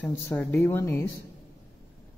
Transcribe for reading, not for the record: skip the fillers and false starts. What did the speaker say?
Since D1 is